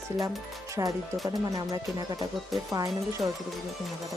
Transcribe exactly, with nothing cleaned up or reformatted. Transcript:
এসেছিলাম শাড়ির দোকানে, মানে আমরা কেনাকাটা করতে। ফাইনালি সরস্বতী পুজোর কেনাকাটা।